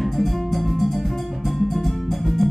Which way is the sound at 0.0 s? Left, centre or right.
Centre.